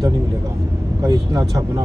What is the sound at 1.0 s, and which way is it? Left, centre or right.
Speech, centre.